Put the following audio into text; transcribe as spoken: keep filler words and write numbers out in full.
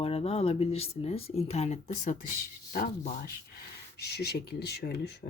Arada alabilirsiniz. İnternette satışta var. Şu şekilde şöyle şöyle.